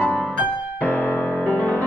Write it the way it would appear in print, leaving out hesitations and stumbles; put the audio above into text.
(no speech)